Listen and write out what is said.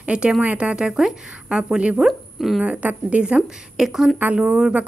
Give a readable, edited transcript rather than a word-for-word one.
এতিয়া মই এটা এটাকৈ পুলিবোৰ তাত দি যাম। এইখন আলুৰ।